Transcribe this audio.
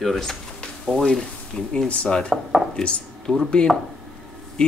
There is oil inside this turbine.